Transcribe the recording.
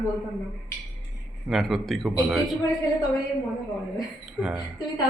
বলতাম না। না, সত্যি খুব ভালো হয়েছে। একটু একটু করে খেলে তবেই এর মজা পাওয়া যাবে। হ্যাঁ। তুমি।